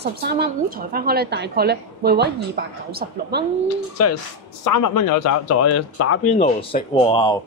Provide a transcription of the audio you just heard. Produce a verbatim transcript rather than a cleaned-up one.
十三蚊，咁除翻開咧，大概咧每位二百九十六蚊。即係三百蚊有找就可以打邊爐食和牛。